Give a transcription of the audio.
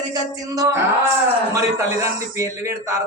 వచ్చిందో మరి తల్లిదండ్రి పేర్లు పెడతారు.